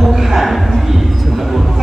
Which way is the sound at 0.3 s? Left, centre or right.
Centre.